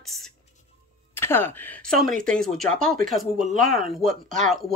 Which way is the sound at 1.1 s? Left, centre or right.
Centre.